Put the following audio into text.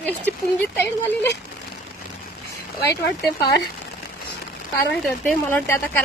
ची पुंगी टाईट झालेली आहे. वाईट वाटते, फार फार वाईट वाटते. मला वाटते आता.